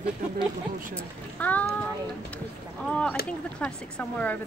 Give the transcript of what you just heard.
Number of the whole show? Oh, I think the classic Somewhere Over.